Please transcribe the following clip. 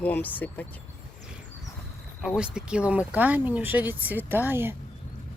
Сипать. А ось такий ломикамінь вже відцвітає.